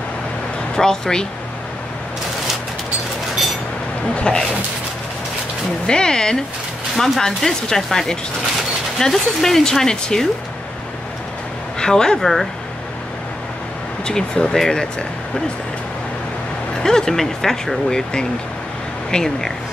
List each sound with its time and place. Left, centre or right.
0.7 s speech: centre
4.1 s speech: centre
5.9 s speech: centre
11.8 s speech: centre
14.0 s speech: centre
16.8 s speech: centre